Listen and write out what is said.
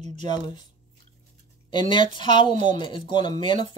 You jealous. And their tower moment is going to manifest.